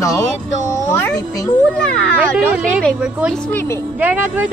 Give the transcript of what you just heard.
No. Door. No sleeping. Hula. Where do you live? No sleeping. We're going swimming. Gerard, where